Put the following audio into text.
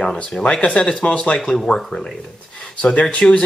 Honest with you. Like I said, it's most likely work related. So they're choosing.